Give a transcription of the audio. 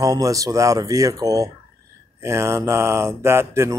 Homeless without a vehicle, and that didn't